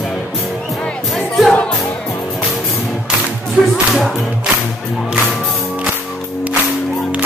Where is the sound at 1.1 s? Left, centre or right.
Centre.